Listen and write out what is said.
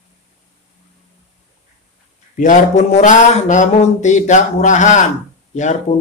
Biarpun murah namun tidak murahan. Biarpun